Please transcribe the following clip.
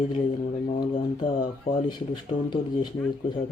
లేదనమాట. మామూలుగా అంతా పాలిష్డ్ స్టోన్ తోటి చేసినవి ఎక్కువ శాతం.